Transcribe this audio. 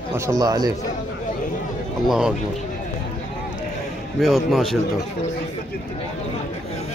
ما شاء الله عليك، الله أكبر. 112 دول.